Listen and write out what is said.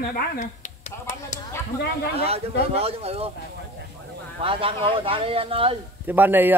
Nè, đá nè. Không có, không có, không có. Qua sang luôn ta đi anh ơi. Cái bên này.